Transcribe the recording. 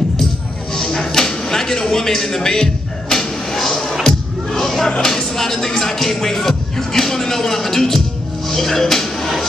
When I get a woman in the bed, it's a lot of things I can't wait for. You want to know what I'm gonna do to her?